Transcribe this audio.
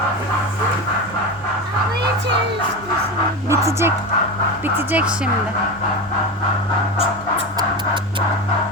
Arabayı çalıştı şimdi. Bitecek. Bitecek şimdi.